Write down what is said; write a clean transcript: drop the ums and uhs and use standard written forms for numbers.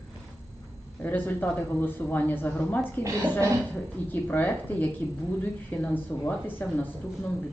Результати голосування за громадський бюджет і ті проекти, які будуть фінансуватися в наступному.